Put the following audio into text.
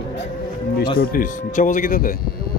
15 400. Necha bo'lsa ketadi?